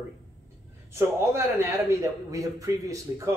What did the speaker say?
So all that anatomy that we have previously covered.